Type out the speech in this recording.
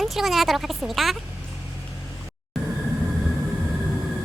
출근을 하도록 하겠습니다.